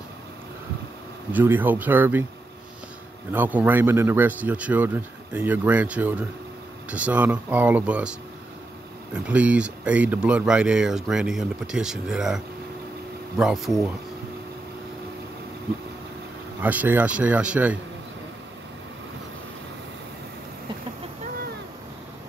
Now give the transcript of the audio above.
Judy Hopes Hervey, and Uncle Raymond and the rest of your children and your grandchildren, Tasana, all of us. And please aid the blood right heirs, Granny, in the petition that I brought forth. Ashe, ashe, ashe.